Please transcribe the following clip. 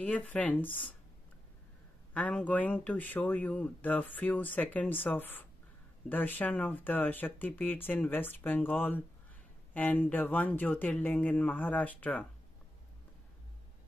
Dear friends, I am going to show you the few seconds of darshan of the Shakti Peeths in West Bengal and one Jyotirling in Maharashtra.